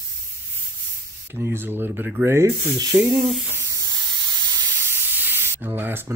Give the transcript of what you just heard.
Gonna use a little bit of gray for the shading. And last but